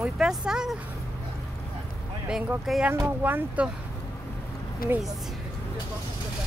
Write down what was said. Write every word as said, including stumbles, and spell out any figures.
Muy pesado. Vengo que ya no aguanto mis.